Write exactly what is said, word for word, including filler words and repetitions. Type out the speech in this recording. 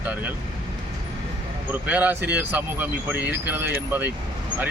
ஒரு பேராசிரியர் சமூகம் இப்படி இருக்கிறது என்பதை.